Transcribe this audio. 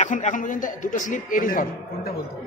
এখন পর্যন্ত দুটো স্লিপ এরই ধর। কোনটা বলতে?